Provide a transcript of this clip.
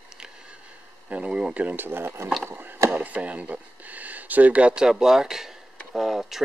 And we won't get into that. I'm not a fan, but so you've got black trim.